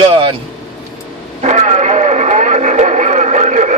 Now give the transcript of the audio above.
Gun.